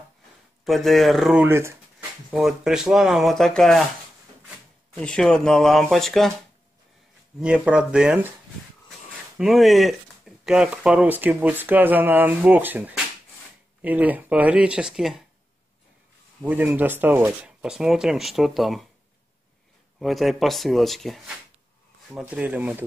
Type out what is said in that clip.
ПДР рулит. Вот, пришла нам вот такая еще одна лампочка. Днепродент. Ну и, как по-русски будет сказано, unboxing. Или по-гречески будем доставать. Посмотрим, что там в этой посылочке. Смотрели мы тут.